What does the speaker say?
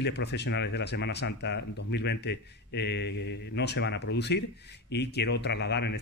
Procesionales de la Semana Santa 2020 no se van a producir y quiero trasladar en